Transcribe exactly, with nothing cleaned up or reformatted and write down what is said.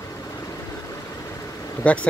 Back.